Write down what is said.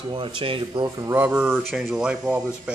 You want to change a broken rubber or change a light bulb that's bad.